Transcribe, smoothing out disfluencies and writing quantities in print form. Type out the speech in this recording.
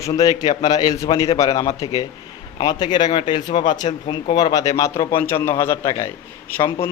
সুন্দর একটি আপনারা এল সোফা নিতে পারেন আমার থেকে। আমার থেকে এরকম একটা এল সোফা পাচ্ছেন ফোম কভার বাদে মাত্র 55,000 টাকায়। সম্পূর্ণ।